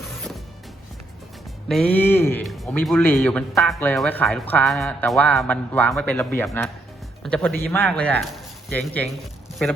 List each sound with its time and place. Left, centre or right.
1.6 s speech: centre
7.2 s music: centre
7.6 s speech: centre